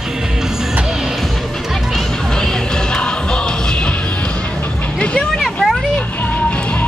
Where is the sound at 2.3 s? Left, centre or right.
Centre.